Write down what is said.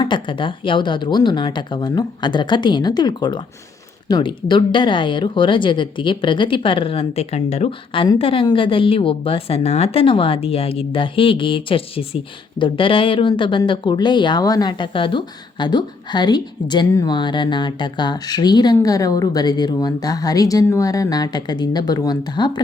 ನಾಟಕದ ಯಾವುದಾದ್ರೂ ಒಂದು ನಾಟಕವನ್ನು, ಅದರ ಕಥೆಯನ್ನು ತಿಳ್ಕೊಳ್ಳುವ. ನೋಡಿ, ದೊಡ್ಡರಾಯರು ಹೊರ ಜಗತ್ತಿಗೆ ಪ್ರಗತಿಪರರಂತೆ ಕಂಡರು ಅಂತರಂಗದಲ್ಲಿ ಒಬ್ಬ ಸನಾತನವಾದಿಯಾಗಿದ್ದ ಹೇಗೆ? ಚರ್ಚಿಸಿ. ದೊಡ್ಡರಾಯರು ಅಂತ ಬಂದ ಕೂಡಲೇ ಯಾವ ನಾಟಕ ಅದು? ಅದು ಹರಿಜನ್ವಾರ ನಾಟಕ. ಶ್ರೀರಂಗರವರು ಬರೆದಿರುವಂತಹ ಹರಿಜನ್ವಾರ ನಾಟಕದಿಂದ ಬರುವಂತಹ.